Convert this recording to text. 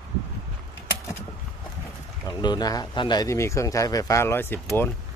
ลองดูนะฮะท่านใดที่มีเครื่องใช้ไฟฟ้า110 โวลต์